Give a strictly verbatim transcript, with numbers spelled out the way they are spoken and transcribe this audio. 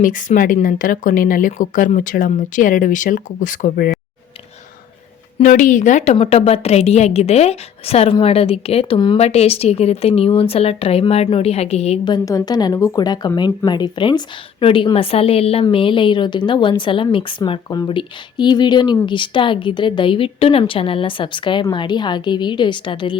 Mix ಮಾಡಿದ ನಂತರ ಕೊನೆಯಲ್ಲಿ ಕುಕ್ಕರ್ ಮುಚ್ಚಳ ಮುಚ್ಚಿ ಎರಡು ವಿಷಲ್ ಕೂಗಿಸ್ಕೊಬಿಡೋಣ. ನೋಡಿ, ಈಗ ಟೊಮೊಟೊ ಬಾತ್ ರೆಡಿಯಾಗಿದೆ ಸರ್ವ್ ಮಾಡೋದಕ್ಕೆ. ತುಂಬ ಟೇಸ್ಟಿಯಾಗಿರುತ್ತೆ. ನೀವು ಒಂದ್ಸಲ ಟ್ರೈ ಮಾಡಿ ನೋಡಿ. ಹಾಗೆ ಹೇಗೆ ಬಂತು ಅಂತ ನನಗೂ ಕೂಡ ಕಮೆಂಟ್ ಮಾಡಿ ಫ್ರೆಂಡ್ಸ್. ನೋಡಿ, ಈಗ ಮಸಾಲೆ ಎಲ್ಲ ಮೇಲೆ ಇರೋದ್ರಿಂದ ಒಂದು ಸಲ ಮಿಕ್ಸ್ ಮಾಡ್ಕೊಂಬಿಡಿ. ಈ ವಿಡಿಯೋ ನಿಮ್ಗೆ ಇಷ್ಟ ಆಗಿದ್ದರೆ ದಯವಿಟ್ಟು ನಮ್ಮ ಚಾನಲ್ನ ಸಬ್ಸ್ಕ್ರೈಬ್ ಮಾಡಿ. ಹಾಗೆ ವಿಡಿಯೋ ಇಷ್ಟ ಆದರೆ.